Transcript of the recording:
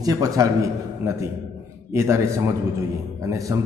નીચે પછાડવી નથી, એ તારે સમજવું જોઈએ અને.